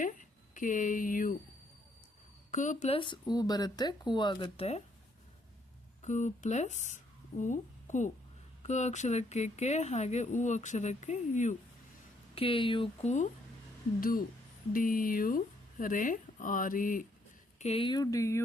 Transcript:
KU, ಕ plus ಉ ಬರುತ್ತೆ, ಕು ಆಗುತ್ತೆ. ಕ ಪ್ಲಸ್ ಉ ಕು. ಕ ಅಕ್ಷರಕ್ಕೆ ಕೆ, ಹಾಗೆ ಉ ಅಕ್ಷರಕ್ಕೆ you. KU ಕು, ದು, DU ರೇ RE, KUDU.